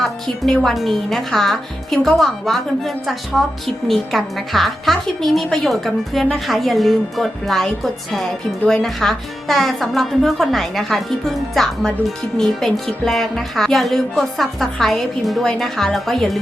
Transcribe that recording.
คลิปในวันนี้นะคะ พิมพ์ก็หวังว่าเพื่อนๆจะชอบคลิปนี้กันนะคะ ถ้าคลิปนี้มีประโยชน์กับเพื่อนๆนะคะ อย่าลืมกดไลค์กดแชร์พิมพ์ด้วยนะคะ แต่สำหรับเพื่อนๆคนไหนนะคะ ที่เพิ่งจะมาดูคลิปนี้เป็นคลิปแรกนะคะ อย่าลืมกด subscribe ให้พิมพ์ด้วยนะคะ แล้วก็อย่าลืม